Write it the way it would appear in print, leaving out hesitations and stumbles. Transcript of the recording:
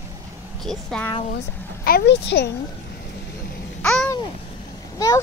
Cute flowers, everything. And they'll.